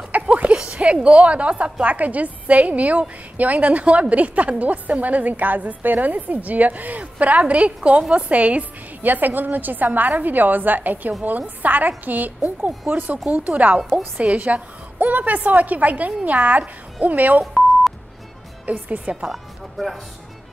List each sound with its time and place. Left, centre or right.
0.3 s a sound: right
1.0 s a woman's voice: right
18.7 s a woman's voice: right
19.2 s speech: centre